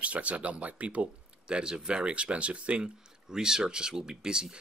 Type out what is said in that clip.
Abstracts are done by people. That is a very expensive thing. Researchers will be busy.